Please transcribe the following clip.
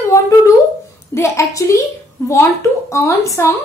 Want to do? They actually want to earn some.